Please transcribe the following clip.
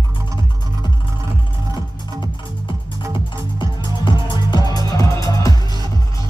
(no speech)